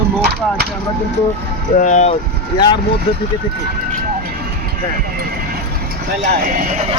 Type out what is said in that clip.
নৌকা আছে, আমরা কিন্তু ইয়ার মধ্যে থেকে থেকে।